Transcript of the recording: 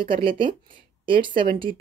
कर लेते हैं। 872।